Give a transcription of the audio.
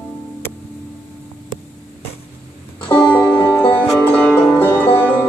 (no speech)